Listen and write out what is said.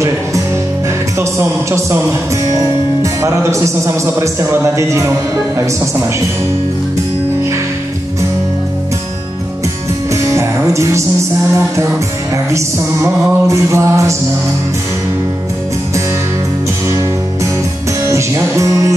Že kto som, čo som. Paradoxne som sa musel presťahovať na dedinu, aby som sa našiel. Narodil som sa na to, aby som mohol byť bláznom. Žiadny.